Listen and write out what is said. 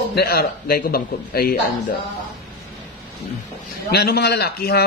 Gay ko bangko ay ano daw. Ngano mga lalaki ha?